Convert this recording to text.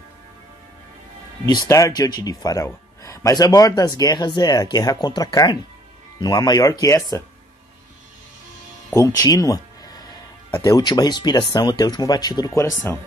De estar diante de Faraó. Mas a maior das guerras é a guerra contra a carne. Não há maior que essa. Contínua, até a última respiração, até a última batida do coração.